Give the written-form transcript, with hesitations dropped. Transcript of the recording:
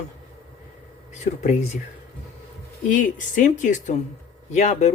Сюрпризів. І з цим тістом я беру.